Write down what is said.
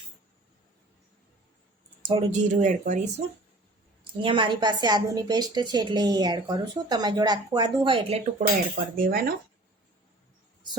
થોડું જીરું એડ કરીશું. અહીંયા મારી પાસે આદુની પેસ્ટ છે એટલે એ એડ કરું છું. તમારી જોડે આખું આદું હોય એટલે ટુકડો એડ કરી દેવાનો.